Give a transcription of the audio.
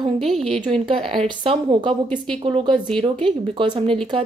होंगे, ये जो इनका सम होगा वो किसके इक्वल होगा, जीरो के, because हमने लिखा।